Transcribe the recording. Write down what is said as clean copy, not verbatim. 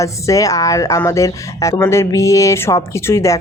আসছে। আর আমাদের তোমাদের বিয়ে সব কিছুই।